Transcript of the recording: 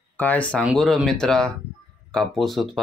काय सांगू र मित्रा, कापूस उत्पादन.